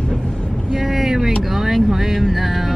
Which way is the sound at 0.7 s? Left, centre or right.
Centre.